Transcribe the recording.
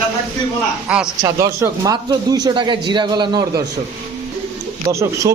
আচ্ছা দর্শক, মাত্র 200 টাকায় জিরা গলা নর। দর্শক। দর্শক।